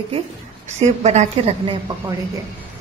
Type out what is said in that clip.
Shape बना के रखने हैं पकौड़े के।